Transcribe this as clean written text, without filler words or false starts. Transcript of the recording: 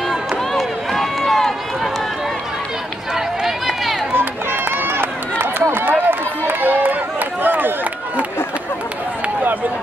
Let's go, Let's go.